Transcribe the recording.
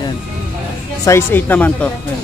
Ayan. Size 8 naman to. Ayan.